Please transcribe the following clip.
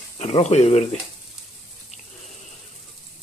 El rojo y el verde.